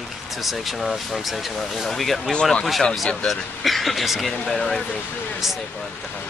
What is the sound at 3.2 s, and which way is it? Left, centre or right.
Speech, centre.